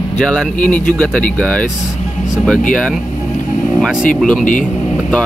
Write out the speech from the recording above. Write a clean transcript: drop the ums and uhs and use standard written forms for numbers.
Jalan ini juga tadi guys, sebagian masih belum dibeton.